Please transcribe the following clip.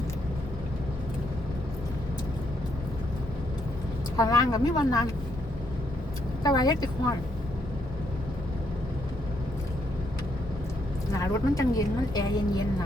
ข้างล่างก็มีวันนั้น แต่ว่ายังติดฮ้อน หน้ารถมันจังเย็นมันแอร์เย็นๆนะ